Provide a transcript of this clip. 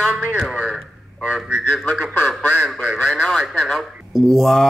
On me or if you're just looking for a friend, but right now I can't help you. Wow.